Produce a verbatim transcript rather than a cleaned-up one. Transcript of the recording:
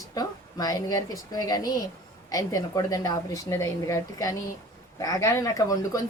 ఇష్టం, మా ఆయన గారికి ఇష్టమే, కానీ ఆయన తినకూడదండి, ఆపరేషన్ అది అయింది కాబట్టి. కానీ రాగానే నాకు వండుకొని.